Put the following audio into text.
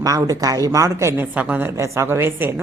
మామిడికాయ నేను సగం సగం వేసాను.